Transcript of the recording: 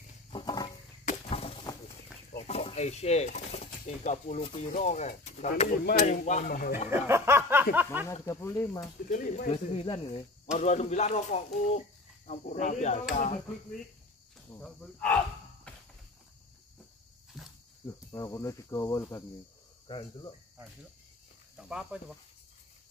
Rokok EC 30 piro kae? 35 yang paling mahal. Mana 35? 35. 29 ini. Oh, 29 rokokku. Sampoerna biasa. Loh, kono digawa lho Bang. Ganjel kok. Ganjel. Enggak apa-apa itu, Bang.